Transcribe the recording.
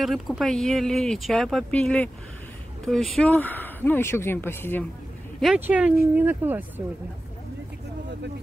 Рыбку поели, и чай попили. То еще, ну, еще где-нибудь посидим. Я чая не напилась сегодня.